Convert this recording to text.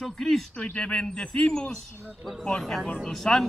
Cristo y te bendecimos, porque por tu santo.